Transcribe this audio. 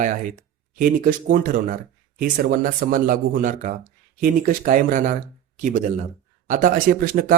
काय आहेत? हे निकष कोण ठरवणार? हे सर्वांना समान लागू होणार का? हे निकष कायम राहणार की बदलणार? आता असे प्रश्न का?